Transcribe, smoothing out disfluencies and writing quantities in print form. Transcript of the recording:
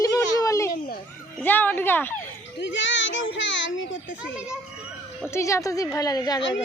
উঠবি বললি, যা ওঠগা। তুই যা আগে উঠা, আমি করতেছি। ও তুই যা, তো তুই ভয় লাগে, যা যা যা।